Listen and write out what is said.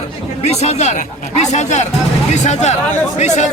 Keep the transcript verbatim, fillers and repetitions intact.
বিশ হাজার, বিশ হাজার, বিশ হাজার, বিশ হাজার।